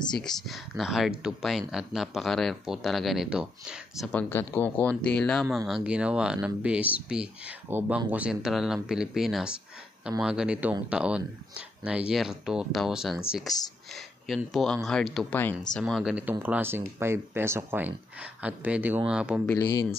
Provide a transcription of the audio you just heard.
Na hard to find at napaka-rare po talaga nito sapagkat kukunti lamang ang ginawa ng BSP o Bangko Sentral ng Pilipinas ng mga ganitong taon na year 2006. Yun po ang hard to find sa mga ganitong klaseng 5 peso coin at pwede ko nga pong bilihin.